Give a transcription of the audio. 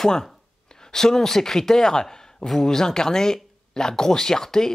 Point. Selon ces critères, vous incarnez la grossièreté,